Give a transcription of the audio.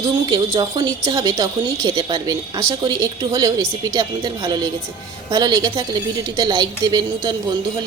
মুখেও যখন ইচ্ছা হবে তখনই খেতে পারবেন। আশা করি একটু হলেও রেসিপিটি আপনাদের ভালো লেগেছে। ভালো লেগে থাকলে ভিডিওটিতে লাইক দেবেন, নূতন বন্ধু হলে।